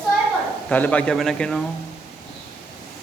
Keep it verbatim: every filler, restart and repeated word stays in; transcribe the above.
তাহলে বাঘ যাবে না কেন?